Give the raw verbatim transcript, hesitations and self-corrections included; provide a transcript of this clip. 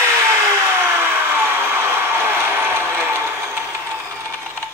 (no speech)